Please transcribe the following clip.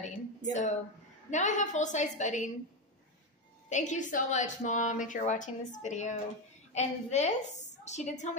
Yep. So now I have full-size bedding. Thank you so much, Mom, if you're watching this video. And this, she did tell me.